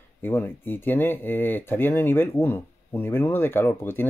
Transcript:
Y bueno, y tiene, estaría en el nivel 1, un nivel 1 de calor, porque tiene